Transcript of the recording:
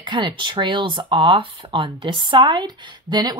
It kind of trails off on this side, then it